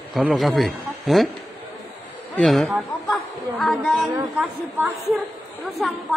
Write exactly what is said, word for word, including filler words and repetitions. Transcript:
Hard Rock Cafe. Eh? Iya, nak? Opa, ada yang dikasih pasir, terus yang.